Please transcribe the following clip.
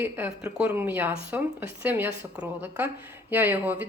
В прикорм м'ясо. Ось це м'ясо кролика. Я його